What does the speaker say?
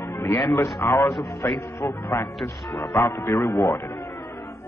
And the endless hours of faithful practice were about to be rewarded.